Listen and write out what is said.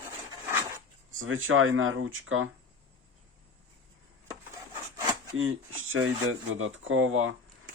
Звичайна ручка. І ще йде додаткова.